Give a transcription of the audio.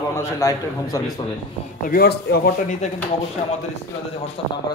বাংলাদেশের life time home service পাবে। তো ভিউয়ার্স, এই অফারটা নিতে কিন্তু অবশ্যই আমাদের স্ক্রিনে যে হোয়াটসঅ্যাপ নাম্বার।